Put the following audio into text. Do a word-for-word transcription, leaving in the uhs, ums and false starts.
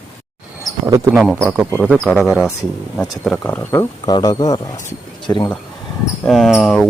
அடுத்து நாம் பார்க்க போகிறது கடகராசி நட்சத்திரக்காரர்கள். கடக ராசி, சரிங்களா?